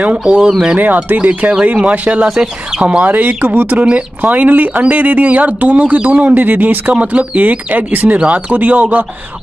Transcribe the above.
और मैंने आते ही देखा है भाई माशाल्लाह से हमारे एक कबूतरों ने फाइनली अंडे दे दिए यार, दोनों के दोनों अंडे दे दिए। इसका मतलब एक एग इसने रात को दिया होगा।